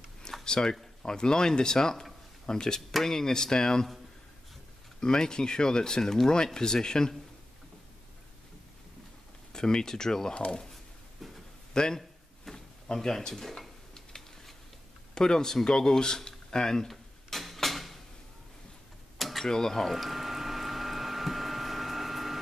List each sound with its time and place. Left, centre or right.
0.5 s speech: centre
5.0 s speech: centre
9.5 s speech: centre
11.7 s speech: centre
12.5 s drawer open or close: centre
12.9 s dishes: centre
15.1 s speech: centre
16.9 s a sound: centre
19.1 s a sound: centre
19.4 s speech: centre
19.9 s a sound: centre